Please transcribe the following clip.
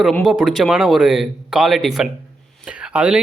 ரொம்ப பிடிச்சமான ஒரு காலை டிஃபன். அதுலேயும்.